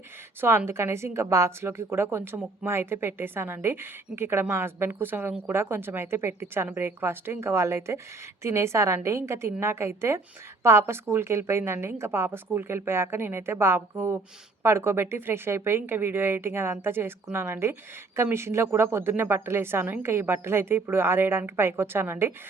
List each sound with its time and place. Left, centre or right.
0.4 s a woman's voice: right